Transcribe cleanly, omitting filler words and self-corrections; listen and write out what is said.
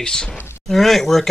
Alright, working.